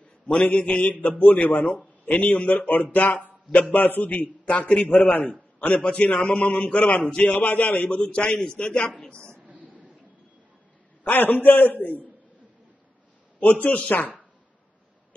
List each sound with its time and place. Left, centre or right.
0.0 s mantra: left
1.2 s a man's voice: left
2.6 s a man's voice: left
5.0 s a man's voice: left
5.6 s a man's voice: left
9.1 s a woman's voice: right
9.5 s a sound: right
11.1 s a man's voice: left
13.4 s a man's voice: left